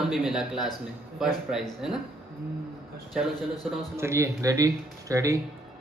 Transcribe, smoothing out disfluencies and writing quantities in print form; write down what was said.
भी मिला क्लास में, फर्स्ट प्राइज है ना। चलो चलो सुनाओ सुनाओ। चलिए रेडी स्टेडी।